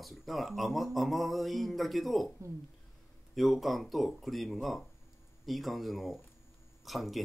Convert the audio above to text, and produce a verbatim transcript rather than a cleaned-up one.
する。だから甘、甘いんだけど、うん。羊羹とクリームがいい感じの関係。